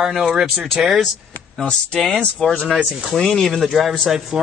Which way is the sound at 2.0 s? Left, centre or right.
Centre.